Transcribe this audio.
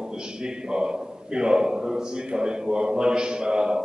És ritka pillanatot rögzít, amikor Nagy István a